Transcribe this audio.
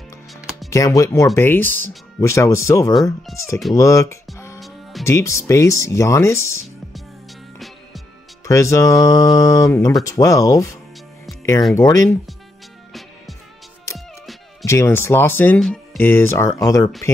Cam Whitmore base. Wish that was silver. Let's take a look. Deep Space Giannis. Prism number 12. Aaron Gordon. Jalen Slawson is our other pink.